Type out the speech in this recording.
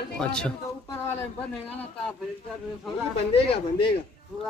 अच्छा। तो ऊपर वाले बंधेगा ना, बंधेगा बंधेगा।